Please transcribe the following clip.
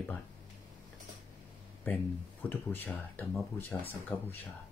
บัติ เป็นพุทธบูชา ธรรมบูชา สังฆบูชา